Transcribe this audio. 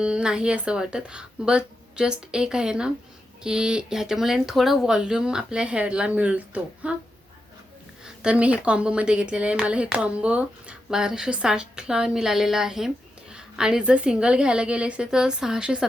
नाही असं वाटत. बट जस्ट एक आहे ना की ह्याच्यामुळे थोडा वॉल्यूम आपल्या हेअरला मिळतो. हां, तर मी हे कॉम्बोमध्ये घेतलेलं आहे. मला हे कॉम्बो 1260ला मिळालेलं आहे आणि जर सिंगल घ्यायला गेले असते तर 600.